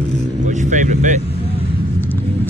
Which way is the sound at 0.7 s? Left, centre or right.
Right.